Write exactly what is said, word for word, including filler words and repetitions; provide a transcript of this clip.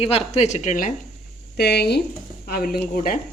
ഈ വറുത്ത് വെച്ചിട്ടുള്ള തേങ്ങയും അവലും കൂടെ.